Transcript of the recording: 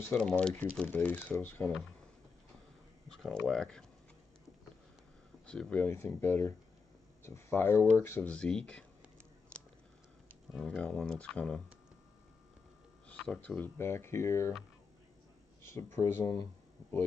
That Amari Cooper base, that was kind of whack. See if we have anything better. It's a fireworks of Zeke. And we got one that's kind of stuck to his back here. It's a prism.